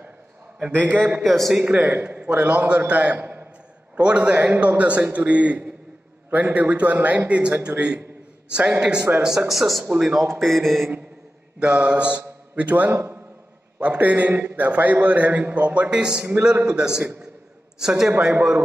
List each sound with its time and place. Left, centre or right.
0.7 s a man's voice: right
1.2 s mantra: centre
1.6 s a man's voice: right
9.5 s mantra: centre
9.8 s a man's voice: centre
10.4 s mantra: centre
11.6 s a man's voice: centre